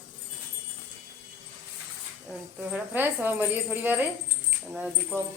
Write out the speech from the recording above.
તો હેડો ફ્રેન્ડ્સ, હવે મળીએ થોડી વારે અને હજુ કોમ.